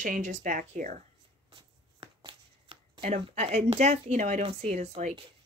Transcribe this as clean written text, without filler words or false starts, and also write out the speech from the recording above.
Changes back here. And death, you know, I don't see it as like